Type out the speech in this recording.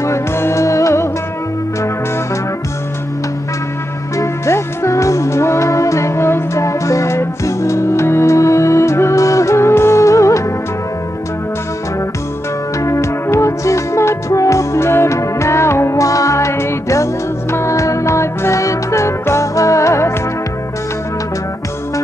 World? Is there someone else out there too? What is my problem now? Why does my life fade so fast?